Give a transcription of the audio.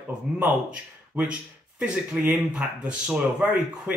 Of mulch, which physically impact the soil very quick.